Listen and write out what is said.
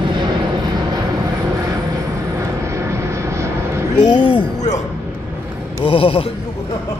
오! 뭐야? 와. 이거 뭐야?